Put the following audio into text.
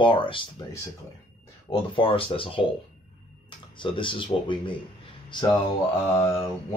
Forest, basically, or the forest as a whole. So this is what we mean. So